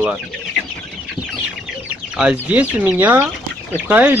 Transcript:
А здесь у меня ухая.